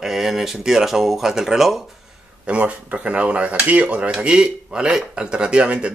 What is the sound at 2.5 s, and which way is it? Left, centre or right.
A man's voice, right.